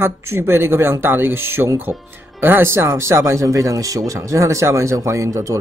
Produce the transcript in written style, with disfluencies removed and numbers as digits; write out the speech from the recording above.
它具备了一个非常大的一个胸口，而它的下半身非常的修长，所以它的下半身还原的做。